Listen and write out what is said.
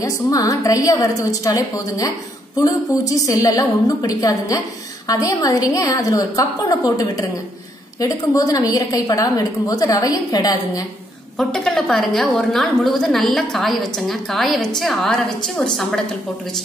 சும்மா ட்ரையா வறுத்து வச்சுட்டாலே போதுங்க. புழு பூச்சி செல்லெல்லாம் ஒன்றும் பிடிக்காதுங்க. அதே மாதிரிங்க அதுல ஒரு கப் ஒன்று போட்டு விட்டுருங்க. எடுக்கும்போது நம்ம ஈரக்கை படாமல் எடுக்கும்போது ரவையும் கெடாதுங்க. பொட்டுக்கடலை பாருங்க, ஒரு நாள் முழுவதும் நல்லா காய வச்சங்க. காய வச்சு ஆற வச்சு ஒரு சம்படத்தில் போட்டு வச்சு.